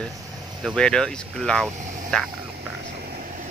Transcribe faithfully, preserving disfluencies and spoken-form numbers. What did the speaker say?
The weather is cloud. That look that so.